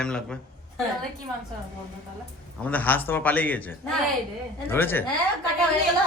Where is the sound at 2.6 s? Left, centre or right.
Centre.